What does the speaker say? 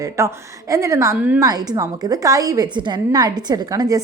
കേട്ടോ. എന്നിട്ട് നന്നായിട്ട് നമുക്കിത് കൈ വെച്ചിട്ട് തന്നെ അടിച്ചെടുക്കണം.